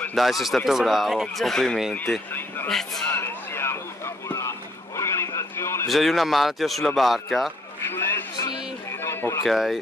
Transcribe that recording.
Dai, sei stato bravo, complimenti. Grazie. Bisogna di una mano, tiro sulla barca? Sì. Ok.